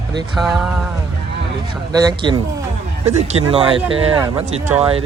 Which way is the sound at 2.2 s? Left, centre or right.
Centre.